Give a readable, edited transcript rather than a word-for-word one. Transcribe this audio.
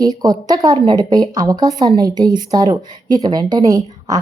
కొత్త కారు నడిపే అవకాశాన్ని అయితే ఇస్తారు. ఇక వెంటనే ఆ